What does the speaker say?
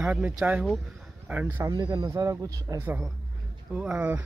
हाथ में चाय हो एंड सामने का नज़ारा कुछ ऐसा हो। तो।